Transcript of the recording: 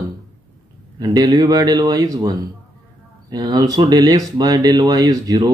And del u by del y is 1, and also del x by del y is 0.